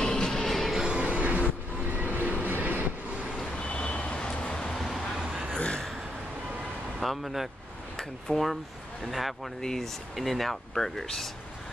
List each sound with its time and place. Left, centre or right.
0.0 s music: centre
0.5 s music: centre
0.8 s music: right
2.4 s train: right
3.3 s vehicle: left
4.7 s vehicle: centre
5.6 s a sound: left
7.0 s speech: centre
9.6 s speech: centre
10.1 s speech: centre